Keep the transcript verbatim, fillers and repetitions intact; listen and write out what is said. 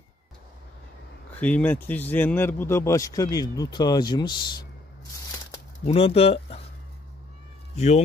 Kıymetli izleyenler, bu da başka bir dut ağacımız. Buna da